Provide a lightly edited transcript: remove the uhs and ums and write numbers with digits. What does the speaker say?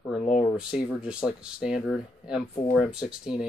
And lower receiver, just like a standard M4, M16A.